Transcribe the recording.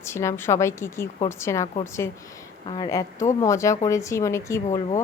ছিলাম সবাই কি কি করছে না করছে, আর এত মজা করেছি মানে কি বলবো।